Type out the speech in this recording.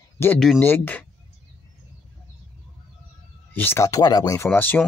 Gen 2 nèg, jiska 3 daprè enfòmasyon.